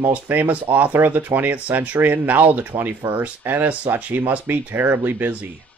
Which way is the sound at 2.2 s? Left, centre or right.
Right.